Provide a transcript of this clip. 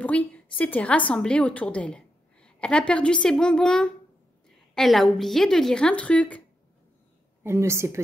Bruit s'étaient rassemblés autour d'elle. Elle a perdu ses bonbons. Elle a oublié de lire un truc. Elle ne s'est